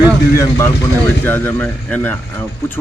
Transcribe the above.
દિવ્યાંગ બાળકોની વચ્ચે આજે અમે એને પૂછવા.